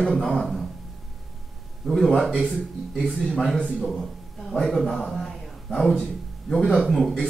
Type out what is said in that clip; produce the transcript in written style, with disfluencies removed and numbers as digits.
값 나와 안 나와? 여기다 y, x 대신 마이너스 2 넣어봐. Y 값 나와 안 나와? 나와요. 나오지? 여기다 그러면 x.